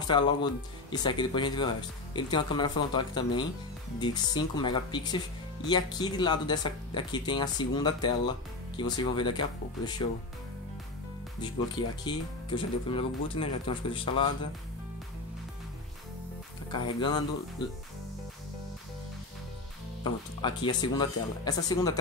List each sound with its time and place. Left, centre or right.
0.1 s speech: centre
11.4 s speech: centre
16.7 s speech: centre
20.0 s speech: centre